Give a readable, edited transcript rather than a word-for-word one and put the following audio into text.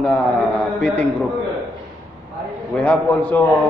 pitting group. We have also